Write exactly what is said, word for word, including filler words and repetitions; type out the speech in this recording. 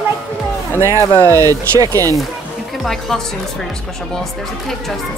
And they have a chicken. You can buy costumes for your Squishables. There's a pig dressed as